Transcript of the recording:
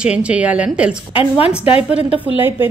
Change చేయాలని తెలుసుకో. And once diaper అంతా ఫుల్ అయిపోయిన